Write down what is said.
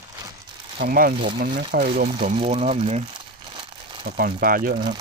ทางบ้านผมมันไม่ค่อยอุดมสมบูรณ์นะครับนี้ แต่ก่อนปลาเยอะนะครับ